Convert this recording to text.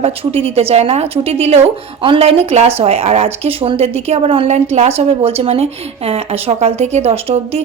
আবার ছুটি দিতে চায় না, ছুটি দিলেও অনলাইনে ক্লাস হয়। আর আজকে সন্ধ্যের দিকে আবার অনলাইন ক্লাস হবে বলছে, মানে সকাল থেকে 10টা অবধি।